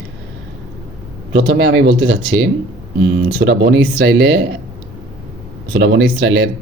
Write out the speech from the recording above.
প্রথমে আমি বলতে চাচ্ছি সূরা বনি ইসরাইলের।